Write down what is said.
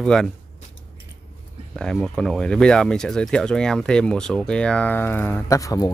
Vườn. Đấy, một con ổi. Bây giờ mình sẽ giới thiệu cho anh em thêm một số cái tác phẩm ổi.